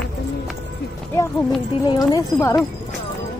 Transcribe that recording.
एह् आहो, मीटी लेई औने अस बाह्रों।